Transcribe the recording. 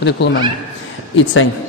Ходи коло мене. І цей.